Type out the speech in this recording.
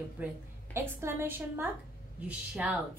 Your breath. Exclamation mark, you shout.